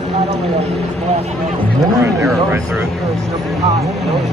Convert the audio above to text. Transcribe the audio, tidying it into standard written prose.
Not only are these glass Run an arrow right through it. Behind.